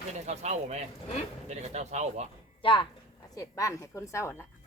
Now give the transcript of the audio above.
เฮ็ดให้เขาเช่าบ่แม่ เฮ็ดให้เขาเจ้าเช่าบ่ จ้า เช็ดบ้านให้คนเช่าละ